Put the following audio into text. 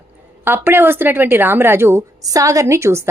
అప్పుడే వస్తున్నటువంటి రామరాజు సాగర్ని చూస్తాడు.